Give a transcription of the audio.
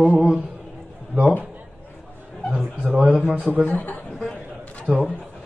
לא? זה לא ערב מהסוג הזה? טוב.